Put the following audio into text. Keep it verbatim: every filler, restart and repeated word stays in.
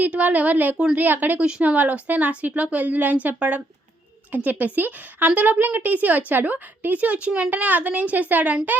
Seat వాళ్ళు ఎవరు లేకుండ్రి, అక్కడే కూర్చున్న వాళ్ళు వస్తే నా సీట్లోకి వెళ్దులే అని చెప్పడం అని చెప్పేసి అంతలోపల ఇంకా టీసీ వచ్చాడు. టీసీ వచ్చిన వెంటనే అతను ఏం చేశాడంటే.